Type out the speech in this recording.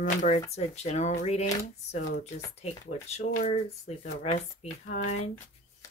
Remember, it's a general reading, so just take what's yours, leave the rest behind.